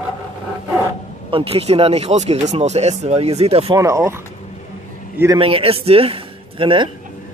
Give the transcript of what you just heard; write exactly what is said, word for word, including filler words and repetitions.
Und kriege den da nicht rausgerissen aus der Äste, weil ihr seht da vorne auch jede Menge Äste drinne.